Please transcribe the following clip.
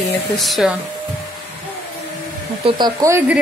Еще. Вот тут такой.